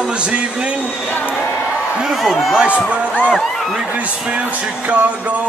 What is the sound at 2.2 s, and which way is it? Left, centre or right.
Speech, centre.